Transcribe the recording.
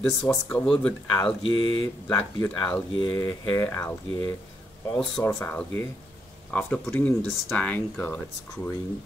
This was covered with algae, blackbeard algae, hair algae, all sort of algae. After putting in this tank, it's growing.